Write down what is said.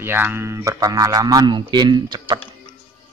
Yang berpengalaman mungkin cepat.